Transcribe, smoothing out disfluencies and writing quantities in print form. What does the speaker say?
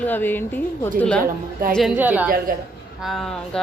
అవి ఏంటి ఒత్తులా? జంజాల. జంజాలు కదా.